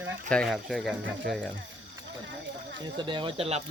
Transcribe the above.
ใช่ครับช่วยกันครับช่วยกัน นี่แสดงว่าจะหลับ